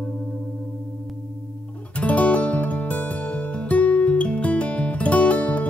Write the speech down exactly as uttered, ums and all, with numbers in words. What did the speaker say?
(no speech)